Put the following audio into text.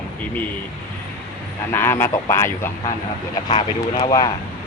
ที่มี น้ามาตกปลาอยู่สองท่านนะครับเดี๋ยวจะพาไปดูนะว่า